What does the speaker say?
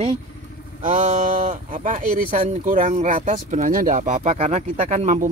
Ini irisan kurang rata sebenarnya tidak apa-apa karena kita kan mampu.